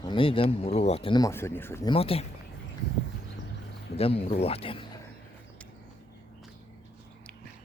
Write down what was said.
А ми йдемо мурувати. Нема сьогодні що знімати. Йдемо мурувати.